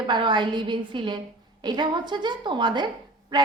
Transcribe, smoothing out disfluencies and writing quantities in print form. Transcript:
পারো, I live in Sylhet. এটা হচ্ছে যে তোমাদের।